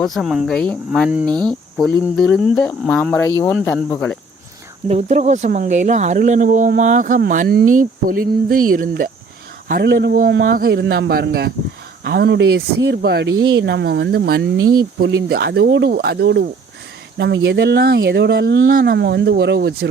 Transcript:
கோசமங்கை மன்னி பொலிந்திருந்த மாமறையோன் தன்புகளை. இந்த உத்தரகோசமங்கையில் அருளனுபவமாக மன்னி பொலிந்து இருந்த, அருளனுபவமாக இருந்தான் பாருங்க, அவனுடைய சீர்பாடி நம்ம வந்து மன்னி பொலிந்து அதோடு நம்ம எதெல்லாம் எதோடெல்லாம் நம்ம வந்து உறவு வச்சுருக்கோம்.